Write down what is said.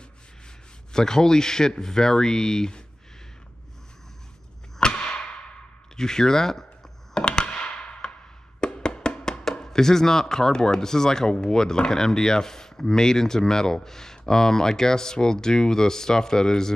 It's like, holy shit, very... Did you hear that? This is not cardboard. This is like a wood, like an MDF made into metal. I guess we'll do the stuff that is